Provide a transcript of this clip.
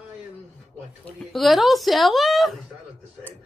Little Silla?